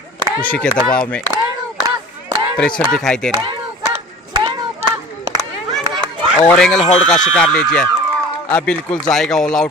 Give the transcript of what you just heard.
खुशी के दबाव में प्रेशर दिखाई दे रहा है और एंगल होल्ड का शिकार लीजिए। अब बिल्कुल जाएगा ऑल आउट।